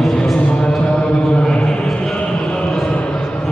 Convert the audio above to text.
Начало движения.